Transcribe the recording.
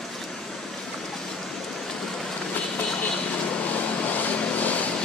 (no speech)